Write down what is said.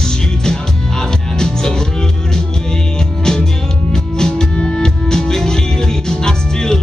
You down. I've had some rude awakenings. But Keeley, I still.